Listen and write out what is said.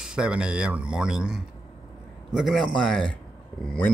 7 a.m. in the morning, looking out my window.